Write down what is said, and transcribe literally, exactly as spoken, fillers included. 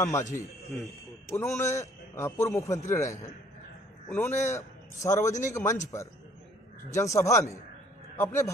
मांझी, उन्होंने पूर्व मुख्यमंत्री रहे हैं, उन्होंने सार्वजनिक मंच पर जनसभा में अपने।